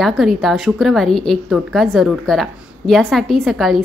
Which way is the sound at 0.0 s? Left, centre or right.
Centre.